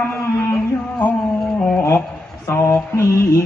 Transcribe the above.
ำย่อ ศอกนี้